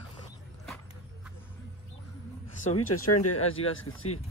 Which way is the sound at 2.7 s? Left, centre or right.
Left.